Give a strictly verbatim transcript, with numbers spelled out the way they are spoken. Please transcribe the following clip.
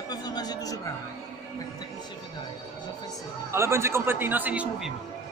Na pewno będzie dużo bramek. Tak, tak mi się wydaje, że ofensywnie. Ale będzie kompletnie inaczej, niż mówimy.